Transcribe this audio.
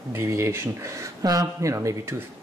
Deviation, maybe 2.